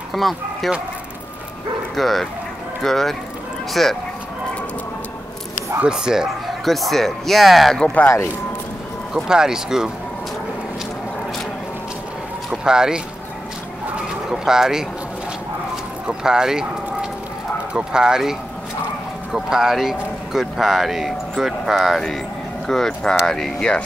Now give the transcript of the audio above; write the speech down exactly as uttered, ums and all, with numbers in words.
Come on, heel. Good. Good. Sit. Good sit. Good sit. Yeah, go potty. Go potty, Scoob. Go potty. Go potty. Go potty. Go potty. Go potty. Good potty. Good potty. Good potty. Yes.